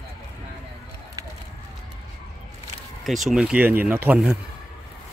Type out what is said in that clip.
Cây sung bên kia nhìn nó thuần hơn.